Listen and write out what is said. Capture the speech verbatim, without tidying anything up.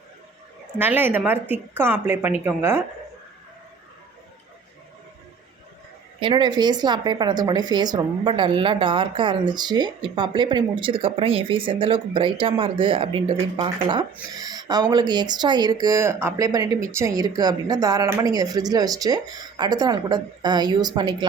நல்லா இந்த மாதிரி திக்காக அப்ளை பண்ணிக்கோங்க. என்னுடைய ஃபேஸில் அப்ளை பண்ணுறதுக்கு முன்னாடி ஃபேஸ் ரொம்ப டல்லாக டார்க்காக இருந்துச்சு. இப்போ அப்ளை பண்ணி முடிச்சதுக்கப்புறம் என் ஃபேஸ் எந்தளவுக்கு பிரைட்டாக மாறுது அப்படின்றதையும் பார்க்கலாம். உங்களுக்கு எக்ஸ்ட்ரா இருக்குது, அப்ளை பண்ணிவிட்டு மிச்சம் இருக்குது அப்படின்னா தாராளமாக நீங்கள் இதை ஃப்ரிட்ஜில் வச்சுட்டு அடுத்த நாள் கூட யூஸ் பண்ணிக்கலாம்.